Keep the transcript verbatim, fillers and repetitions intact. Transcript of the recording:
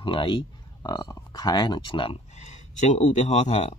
ថ្ងៃខែនិងឆ្នាំ។អញ្ចឹងឧទាហរណ៍ថា